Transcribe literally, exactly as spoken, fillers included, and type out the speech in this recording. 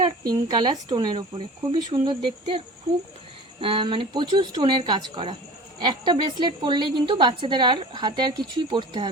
আর pink colour স্টোনের ওপরে, খুবই সুন্দর দেখতে আর খুব মানে প্রচুর স্টোনের কাজ করা। একটা ব্রেসলেট পরলেই কিন্তু বাচ্চাদের আর হাতে আর কিছুই পরতে হবে।